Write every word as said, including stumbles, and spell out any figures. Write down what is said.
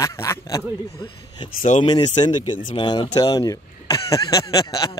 So many syndicates, man. I'm telling you.